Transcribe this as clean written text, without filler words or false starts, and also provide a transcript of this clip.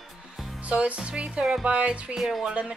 So it's 3 terabyte, 3-year limited.